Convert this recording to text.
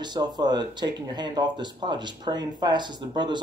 Yourself taking your hand off this plow, just praying fast as the brothers.